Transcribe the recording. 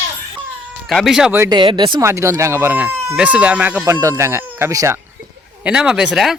கபிஷா போயிட்டு ட்ரெஸ் மாற்றிட்டு வந்துட்டாங்க பாருங்க. ட்ரெஸ்ஸு வேறு மேக்கப் பண்ணிட்டு வந்துட்டாங்க. கபிஷா என்னம்மா பேசுகிற?